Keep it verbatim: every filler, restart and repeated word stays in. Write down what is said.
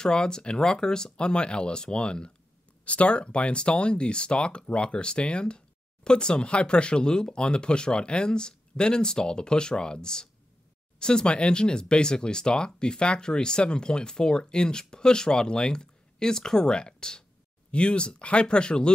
Rods and rockers on my L S one. Start by installing the stock rocker stand. Put some high pressure lube on the pushrod ends, then install the pushrods. Since my engine is basically stock, the factory seven point four inch pushrod length is correct. Use high pressure lube.